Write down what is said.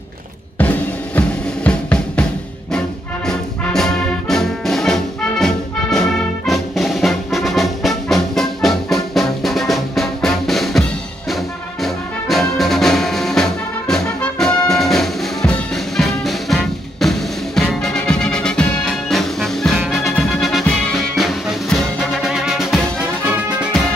(no speech)